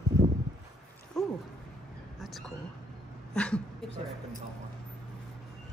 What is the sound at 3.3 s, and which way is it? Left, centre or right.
Speech, centre.